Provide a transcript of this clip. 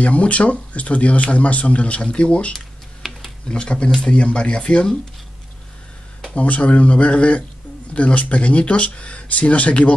Mucho. Estos diodos además son de los antiguos, de los que apenas tenían variación. Vamos a ver uno verde de los pequeñitos. Si no se equivoca.